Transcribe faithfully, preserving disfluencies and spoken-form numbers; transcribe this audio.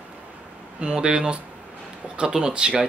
モデルの他との違い。